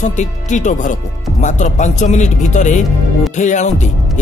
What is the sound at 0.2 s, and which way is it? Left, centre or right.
Speech, left.